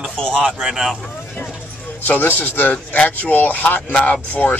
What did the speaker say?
The full hot right now. So this is the actual hot knob for a